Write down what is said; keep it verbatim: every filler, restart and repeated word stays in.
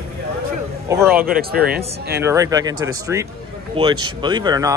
Overall, good experience, and we're right back into the street, which, believe it or not,